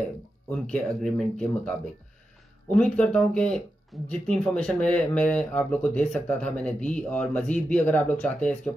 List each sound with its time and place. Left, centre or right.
0.5 s speech: centre